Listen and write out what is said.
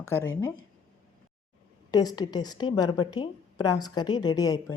కర్రీని. Tasty tasty బర్బటి prawns curry ready అయిపోయింది.